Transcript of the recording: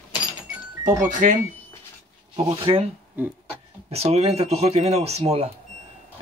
פה פותחים, פה פותחים, מסובבים את הלוחות ימינה ושמאלה.